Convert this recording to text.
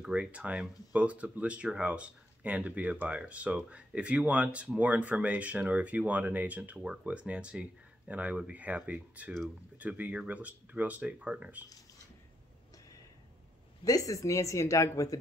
Great time both to list your house and to be a buyer. So if you want more information or if you want an agent to work with, Nancy and I would be happy to be your real estate partners. This is Nancy and Doug with the